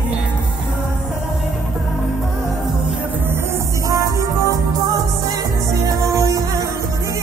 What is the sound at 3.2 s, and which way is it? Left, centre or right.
Music, right.